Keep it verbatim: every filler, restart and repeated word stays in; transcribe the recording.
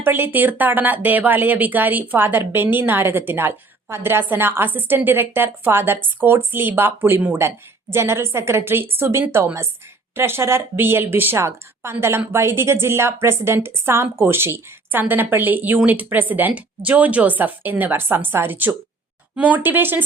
പള്ളി തീർത്ഥാടന ദേവാലയ വികാരി ഫാദർ ബെന്നി നാരകത്തിനാൽ, ഭദ്രാസന assistant director father Scott Sleeba Pulimoodan, general secretary Subin Thomas, treasurer V L Vishakh, Pandalam വൈദിക ജില്ലാ president Sam Koshy, Chandanappally unit president ജോ Joseph എന്നിവർ സംസാരിച്ചു. മോട്ടിവേഷൻ.